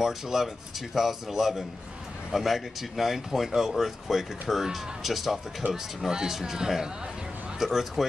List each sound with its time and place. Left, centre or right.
0.0 s speech: centre
5.6 s speech: right
6.0 s speech: centre